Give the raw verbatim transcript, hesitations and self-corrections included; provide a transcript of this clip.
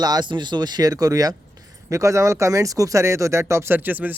आज तुमच्यासोबत शेअर करूया, because आम्हाला कमेंट्स खूप सारे येत होत्या टॉप सर्चेसमध्ये.